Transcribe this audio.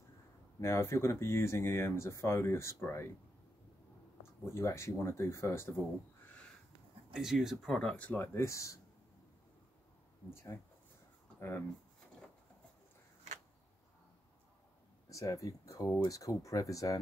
Now, if you're going to be using EM as a foliar spray, what you actually want to do first of all is use a product like this. Okay. So if you call, it's called Prevasan.